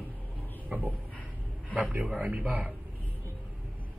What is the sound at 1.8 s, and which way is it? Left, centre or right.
Speech, right.